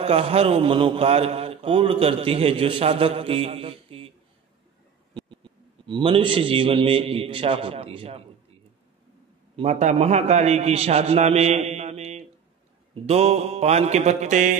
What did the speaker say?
का हर वो मनोकार्य पूर्ण करती है जो साधक की मनुष्य जीवन में इच्छा होती है। माता महाकाली की साधना में 2 पान के पत्ते।